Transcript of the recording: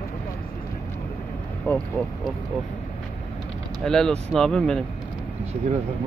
Of of of of. Helal olsun abim benim. Teşekkür ederim.